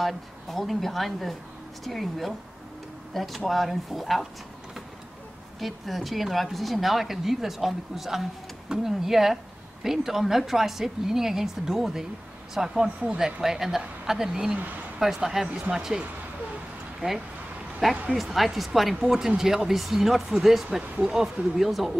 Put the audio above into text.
Holding behind the steering wheel. That's why I don't fall out. Get the chair in the right position. Now I can leave this on because I'm leaning here, bent arm, no tricep, leaning against the door there, so I can't fall that way. And the other leaning post I have is my chair. Okay. Backrest height is quite important here, obviously not for this, but for after the wheels are off.